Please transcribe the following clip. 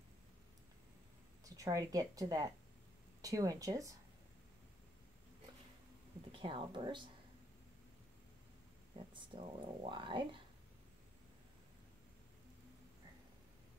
To try to get to that 2 inches with the calipers. That's still a little wide.